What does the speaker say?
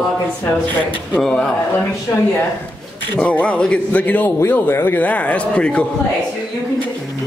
And snow spring. Oh wow! Let me show you. Oh wow! Look at old wheel there. Look at that. That's pretty cool. Place. You can.